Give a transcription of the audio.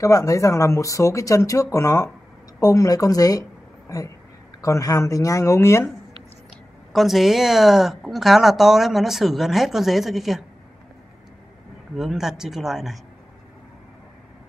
Các bạn thấy rằng là một số cái chân trước của nó ôm lấy con dế. Đấy. Còn hàm thì nhai ngấu nghiến. Con dế cũng khá là to đấy mà nó xử gần hết con dế rồi cái kia. Gớm thật chứ cái loại này.